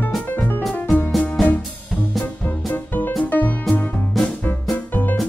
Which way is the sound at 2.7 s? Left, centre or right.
Left.